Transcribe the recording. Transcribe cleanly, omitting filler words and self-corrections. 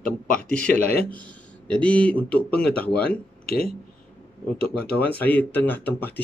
Tempah t-shirt lah ya. Jadi untuk pengetahuan, okey. Untuk pengetahuan, saya tengah tempah.